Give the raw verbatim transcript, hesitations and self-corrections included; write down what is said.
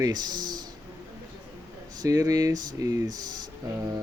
Series. Series is uh,